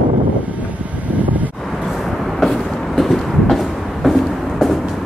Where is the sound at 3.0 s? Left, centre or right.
Centre.